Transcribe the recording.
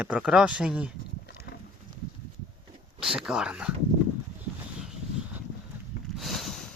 Прокрашені. Шикарно.